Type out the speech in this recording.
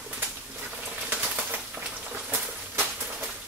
(no speech)